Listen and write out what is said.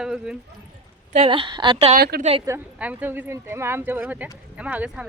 बघून. चला, आता कुठं जायचं? आम्ही चौघीच म्हणतोय. मग आमच्या बरोबर होत्या त्या, मागं थांबल्या.